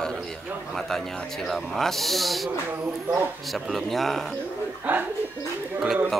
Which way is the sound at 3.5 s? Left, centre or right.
Centre.